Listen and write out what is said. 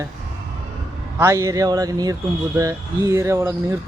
ಆ ಏರಿಯಾ ಒಳಗೆ ನೀರು ತುಂಬುದು, ಈ ಏರಿಯಾ ಒಳಗೆ ನೀರು.